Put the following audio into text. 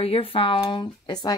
Your phone. It's like